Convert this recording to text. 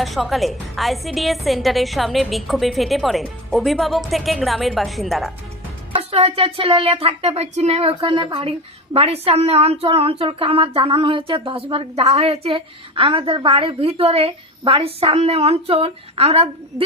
সকালে আইসিডিএস সেন্টারের সামনে বিক্ষোভে ফেটে পড়েন অভিভাবক থেকে গ্রামের বাসিন্দারা। কষ্ট হয়েছে, ছেলে নিয়ে থাকতে পারছি না। ওখানে বাড়ির সামনে অঞ্চলকে আমার জানানো হয়েছে, 10 বার যাওয়া হয়েছে। আমাদের বাড়ির ভিতরে, বাড়ির সামনে অঞ্চল, আমরা।